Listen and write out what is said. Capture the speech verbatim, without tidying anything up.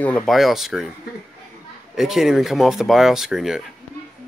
On the BIOS screen. It can't even come off the BIOS screen yet.